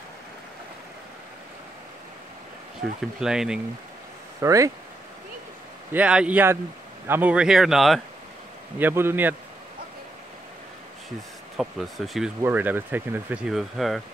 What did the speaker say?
She was complaining. Sorry? Yeah, I'm over here now. Я буду нет. She's topless, so she was worried I was taking a video of her.